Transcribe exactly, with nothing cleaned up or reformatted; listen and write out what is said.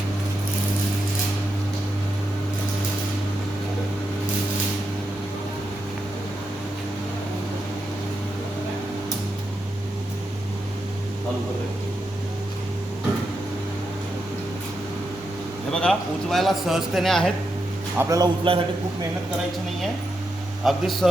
चालू कर रे. हे बघा, उचलायला सहजतेने आहेत. आपल्याला उचलायसाठी खूप मेहनत करायची नाही आहे, अगदी सहज.